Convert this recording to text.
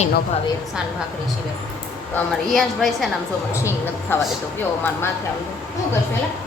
ન ભાવે સાન ભાખરી સિવાય. તો અમારે ઈયાંશભાઈ છે ને, આમ જો મને શીંગ નથી ખાવા દેતો. કેવો મારા માથે આમ શું કરશું એલા?